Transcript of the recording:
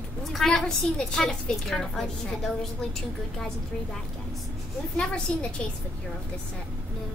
We've never seen the chase figure of this set. Uneven though. There's only 2 good guys and 3 bad guys. We've never seen the chase figure of this set. No.